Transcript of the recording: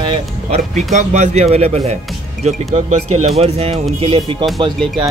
है और पीकॉक बास भी अवेलेबल है। जो पीकॉक बास के लवर्स हैं उनके लिए पीकॉक बास लेके आए।